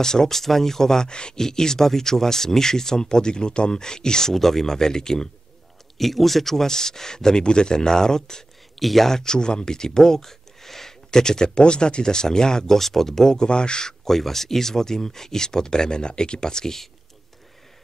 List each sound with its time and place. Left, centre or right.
0.0 s speech: centre
1.0 s speech: left
4.4 s speech: centre
5.9 s speech: centre; by 8.5 s left
8.7 s speech: centre
9.1 s speech: left
11.1 s speech: left
12.7 s speech: centre; by 13.9 s left
14.0 s speech: centre